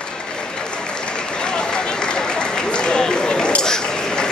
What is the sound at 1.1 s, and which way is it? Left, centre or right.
Applause, left.